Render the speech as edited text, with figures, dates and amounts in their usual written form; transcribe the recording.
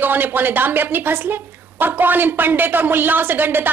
औने पौने दाम में अपनी फसलें, और कौन इन पंडित और मुल्लाओं से गंडे।